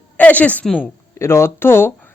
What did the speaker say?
এশ ইসমু, এর অর্থ।